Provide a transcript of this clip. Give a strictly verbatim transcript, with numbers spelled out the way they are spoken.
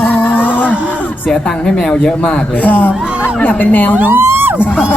เสียตังค์ให้แมวเยอะมากเลย ครับ อยากเป็นแมวเนาะ